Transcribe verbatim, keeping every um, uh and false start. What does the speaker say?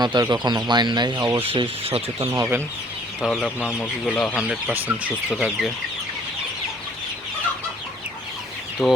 তার কখনো মাইন্ড নাই। অবশ্যই সচেতন হবেন, তাহলে আপনার মুরগিগুলো হান্ড্রেড পার্সেন্ট সুস্থ থাকবে। তো।